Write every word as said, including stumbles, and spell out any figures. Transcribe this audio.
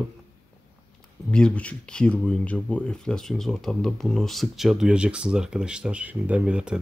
Bir buçuk iki yıl boyunca bu enflasyonist ortamda bunu sıkça duyacaksınız arkadaşlar. Şimdiden belirtelim.